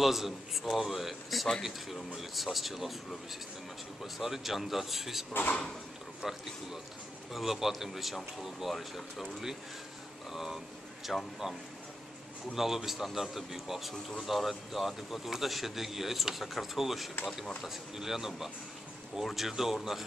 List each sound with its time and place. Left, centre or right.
0.0 s speech: centre
4.0 s speech: centre
5.3 s speech: left
6.2 s speech: centre
10.3 s speech: centre
12.5 s speech: centre